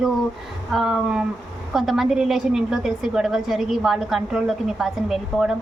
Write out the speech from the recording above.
కొంతమంది రిలేషన్ ఇంట్లో తెలిసి గొడవలు జరిగి వాళ్ళు కంట్రోల్లోకి మీ పర్సన్ వెళ్ళిపోవడం.